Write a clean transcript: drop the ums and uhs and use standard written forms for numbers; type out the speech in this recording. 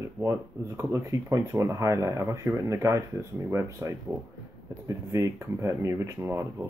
There's a couple of key points I want to highlight. I've actually written a guide for this on my website, but it's a bit vague compared to my original article.